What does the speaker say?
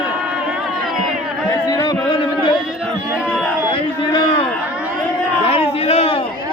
Jai Sriram, Jai Sriram, Jai Sriram.